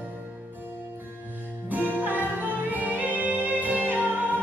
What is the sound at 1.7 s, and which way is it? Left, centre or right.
Music, right.